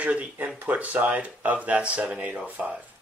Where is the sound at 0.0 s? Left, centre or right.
Centre.